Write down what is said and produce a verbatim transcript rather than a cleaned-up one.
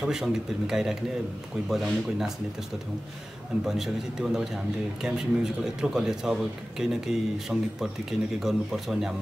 सबै सङ्गीत प्रेमी गाइराख्ने, कोही बजाउने कोही नाच्ने त्यस्तो थियौँ। अनि भनिसकेपछि त्योभन्दा पछि हामीले क्याम्सी म्युजिकल यत्रो कलेज छ, अब केही न केही सङ्गीतप्रति केही न केही गर्नुपर्छ भन्ने हाम्रो।